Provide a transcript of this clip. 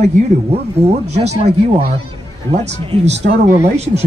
Like you do. We're just like you are. Let's start a relationship.